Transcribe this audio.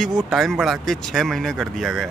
वो टाइम बढ़ा के 6 महीने कर दिया गया।